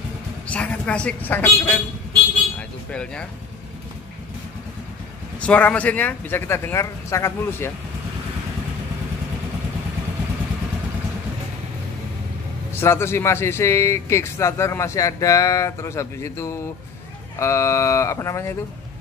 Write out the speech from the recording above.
Sangat klasik, sangat keren. Nah, itu belnya. Suara mesinnya bisa kita dengar sangat mulus ya. 105 cc, Kickstarter masih ada. Terus habis itu apa namanya itu?